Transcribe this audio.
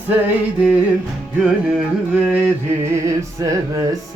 Seydim, gönül verip seveseydim.